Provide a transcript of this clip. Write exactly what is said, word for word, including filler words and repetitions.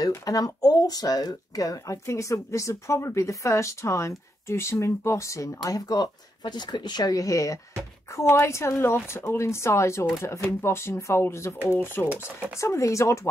And I'm also going, I think it's a, this will probably be the first time, do some embossing. I have got, if I just quickly show you here, quite a lot, all in size order, of embossing folders of all sorts. Some of these odd